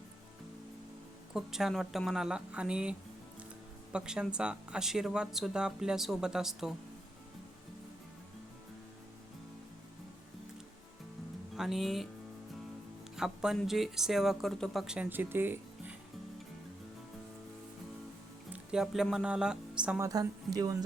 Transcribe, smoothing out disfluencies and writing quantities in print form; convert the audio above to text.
खूप छान वाटतं मनाला आणि पक्ष्यांचा आशीर्वादसुद्धा आपल्यासोबत असतो. आणि आपण जी सेवा करतो पक्ष्यांची, ते आपल्या मनाला समाधान देऊन.